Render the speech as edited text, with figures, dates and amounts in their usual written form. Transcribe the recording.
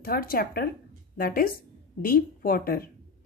Third chapter, that is deep water.